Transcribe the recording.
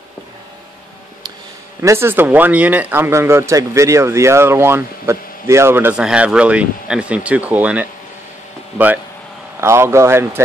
And this is the one unit. I'm going to go take a video of the other one, but the other one doesn't have really anything too cool in it. But I'll go ahead and take